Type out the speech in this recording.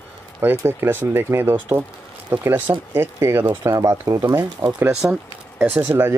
और एक पे कलेक्शन देखनी है दोस्तों, तो कलेक्शन एक पे का दोस्तों यहाँ बात करूँ तो मैं, और कलेक्शन ऐसे ऐसे।